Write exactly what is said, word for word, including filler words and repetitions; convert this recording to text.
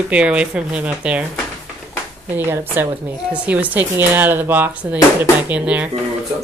Beer away from him up there. And he got upset with me because he was taking it out of the box and then he put it back in there. What's up?